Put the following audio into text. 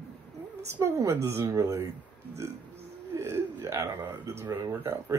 Smoking one doesn't really, I don't know, it doesn't really work out for